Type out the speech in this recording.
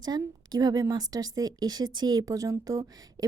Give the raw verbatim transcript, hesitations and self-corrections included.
চান, কিভাবে মাস্টার্সে এসেছি এই পর্যন্ত।